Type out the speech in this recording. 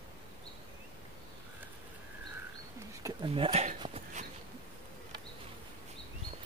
Just get the net.